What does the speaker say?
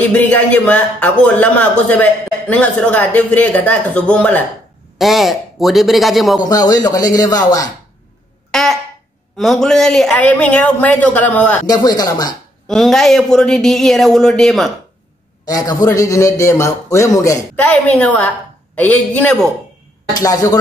Brigadier ma, a k'o lama kosɛbɛ ni ka sɔrɔ k'a déféré ka taa kasobonba la. K'o di brigadier ma, o kuma o ye lɔgɔlen kelen fa wa? Mon colonel, a ye min kɛ, o kuma e t'o kalama wa? N tɛ foyi kalama. N k'a ye fraude di i yɛrɛ woloden ma. Ka fraude di ne den ma, o ye mun kɛ? K'a ye min kɛ wa, a ye jinɛ bɔ. Kilasi kɔnɔ.